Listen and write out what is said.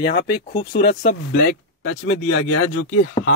यहाँ पे खूबसूरत सा ब्लैक टच में दिया गया है जो कि।